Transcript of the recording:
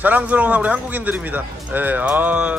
자랑스러운 우리 한국인들입니다. 예, 아.